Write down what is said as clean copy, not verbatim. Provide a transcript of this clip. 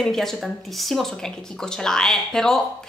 Mi piace tantissimo, so che anche Kiko ce l'ha, però.